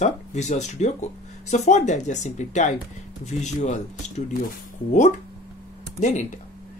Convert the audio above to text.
Visual Studio Code. So for that, just simply type Visual Studio Code, then enter.